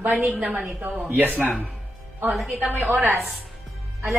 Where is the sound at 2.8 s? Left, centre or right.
Right.